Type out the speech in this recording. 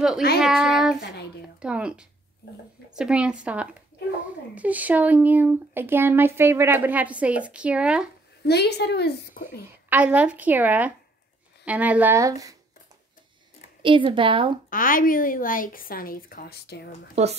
What we have. That I do. Don't. Sabrina, stop. Just showing you. Again, my favorite I would have to say is Kira. No, you said it was Courtney. I love Kira. And I love Isabelle. I really like Sunny's costume. Well,